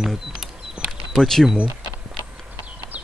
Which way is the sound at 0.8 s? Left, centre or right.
Centre.